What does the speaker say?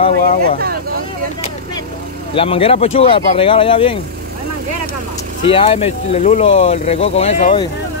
Agua, agua. La manguera pechuga para regar allá bien. Hay manguera, cama. Sí, ay, Lulo regó con esa hoy.